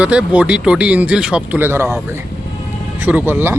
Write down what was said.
Body টডি engine সব তুলে ধরা হবে। শুরু করলাম।